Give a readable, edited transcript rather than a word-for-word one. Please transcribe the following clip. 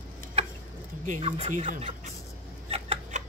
Again, you can see them.